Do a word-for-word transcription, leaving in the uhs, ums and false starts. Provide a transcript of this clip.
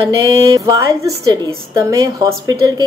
અને while the studies તમે hospital કે.